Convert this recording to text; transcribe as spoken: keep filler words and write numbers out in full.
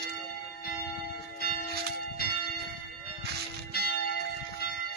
(no speech)